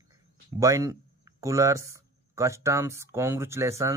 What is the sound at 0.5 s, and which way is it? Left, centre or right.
Speech, centre.